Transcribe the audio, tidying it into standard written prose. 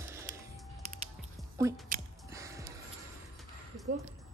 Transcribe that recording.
Uy. Go.